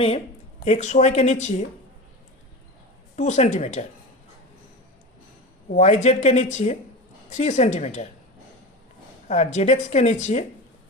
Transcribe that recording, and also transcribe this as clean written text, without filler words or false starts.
আমি এক্স ওয়াইকে নিচ্ছি 2 centimetre, Y জেডকে নিচ্ছি 3 সেন্টিমিটার আর জেড এক্সকে নিচ্ছি।